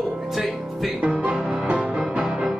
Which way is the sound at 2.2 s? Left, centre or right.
Centre.